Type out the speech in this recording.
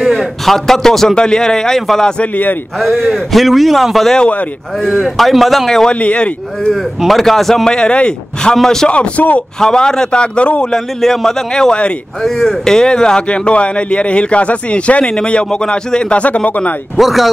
Hatta toosanta li eray, ay infadaase li eri. Hilwiin anfadeewa eri. Ay madan ewa li eri. Markaasa may erey hamasho obsuu habaarna taagdaruu lanlilee madan ewa eri. Eeda hakeen dhowaana li eri hilkaasas insheeni nimaya mogonaashida intaasa ka mogonaay.